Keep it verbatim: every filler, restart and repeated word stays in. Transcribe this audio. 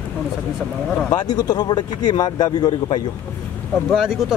आउन सक्ने सम्भावना रहन्छ। वादीको तर्फबाट के के माग दाबी गरेको पाइयो? अब वादीको।